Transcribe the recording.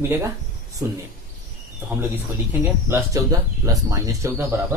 मिलेगा 0। तो हम लोग इसको लिखेंगे +14 प्लस -14 बराबर।